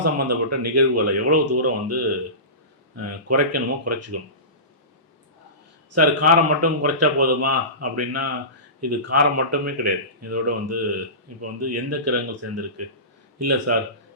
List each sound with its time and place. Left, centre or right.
0.0 s speech: right
5.9 s speech: right